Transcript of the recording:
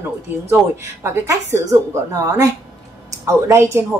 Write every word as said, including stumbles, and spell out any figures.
Nổi tiếng rồi. Và cái cách sử dụng của nó này, ở đây trên hộp.